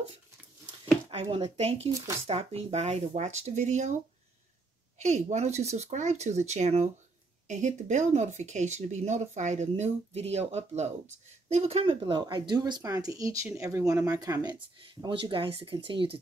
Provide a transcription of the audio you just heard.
I want to thank you for stopping by to watch the video. Hey, why don't you subscribe to the channel and hit the bell notification to be notified of new video uploads. Leave a comment below. I do respond to each and every one of my comments. I want you guys to continue to